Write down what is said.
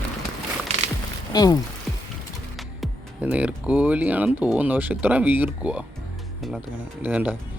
ഇത് നീർക്കോലിയാണെന്ന് തോന്നുന്നു, പക്ഷെ ഇത്ര വീർക്കുവാ വല്ലാത്ത. ഇതേണ്ട.